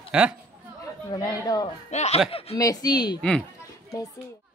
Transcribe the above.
Ha? Ronaldo. Le. Messi. Messi.